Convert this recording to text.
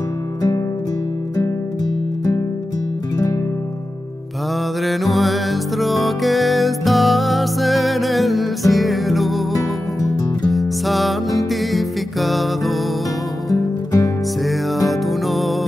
Padre nuestro que estás en el cielo, santificado sea tu nombre.